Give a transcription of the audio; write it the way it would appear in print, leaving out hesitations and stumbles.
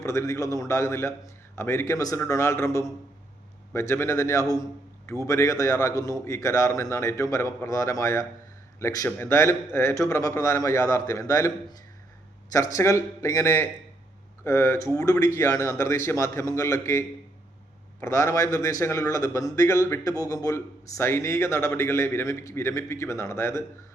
പ്രതിനിധികളൊന്നും ഉണ്ടാകുന്നില്ല. American president Donald ട്രംപും Benjamin നെതന്യാഹുവും രൂപരേഖ തയ്യാറാക്കുന്നു ഈ കരാറിന് എന്നാണ് ഏറ്റവും പരമപ്രധാനമായ ലക്ഷ്യം. എന്തായാലും ഏറ്റവും പരമപ്രധാനമായ യാഥാർത്ഥ്യം. എന്തായാലും ചർച്ചകൾ ഇങ്ങനെ ചൂടുപിടിക്കുകയാണ്. അന്തർദേശീയ മാധ്യമങ്ങളിലൊക്കെ പ്രധാനമായും നിർദ്ദേശങ്ങളിലുള്ളത് ബന്ദികൾ വിട്ടുപോകുമ്പോൾ സൈനിക നടപടികളെ വിരമിപ്പിക്കുമെന്നാണ്. അതായത്